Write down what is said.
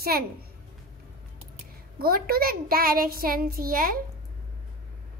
Go to the directions here.